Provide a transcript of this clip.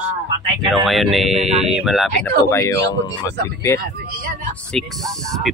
Pero ngayon eh malapit na po kayong magligpit. 6:50.